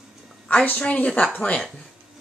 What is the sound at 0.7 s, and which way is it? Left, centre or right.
A woman's voice, left.